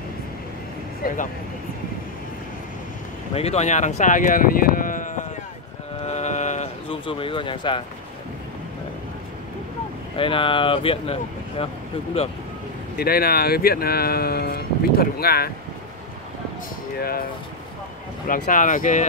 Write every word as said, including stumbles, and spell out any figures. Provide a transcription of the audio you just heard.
Quay dọc. Mấy cái tòa nhà đằng xa kia như uh, zoom zoom mấy cái tòa nhà đằng xa. Đây là viện này, thấy không? Cũng được. Thì đây là cái viện uh, mỹ thuật của Nga. Thì uh, đằng xa là cái.